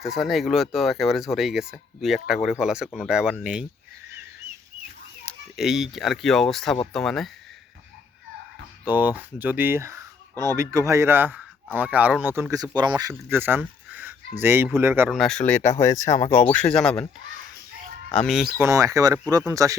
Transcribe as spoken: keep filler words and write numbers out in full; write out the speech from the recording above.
হয় না, এগুলো তো একেবারে ঝরেই গেছে, দুই একটা করে ফল আছে, কোনোটা আবার নেই। এই আর কি অবস্থা বর্তমানে। তো যদি কোনো অভিজ্ঞ ভাইরা আমাকে আরও নতুন কিছু পরামর্শ দিতে চান যে এই ভুলের কারণে আসলে এটা হয়েছে, আমাকে অবশ্যই জানাবেন। আমি কোনো একেবারে পুরাতন চাষি।